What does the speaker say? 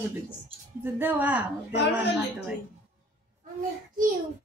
দেওয়া দেওয়া না দেওয়া। অনেক কিউট।